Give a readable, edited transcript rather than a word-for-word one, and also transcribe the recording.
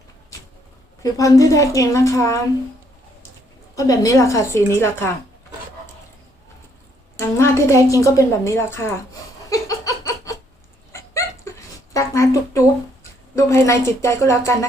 ผิวพรรณที่แท้จริงนะคะ ก็แบบนี้แหละค่ะสีนี้แหละค่ะ หนังหน้าที่แท้จริงก็เป็นแบบนี้แหละค่ะ รักนะจุ๊บจุ๊บดูภายในจิตใจก็แล้วกันนะ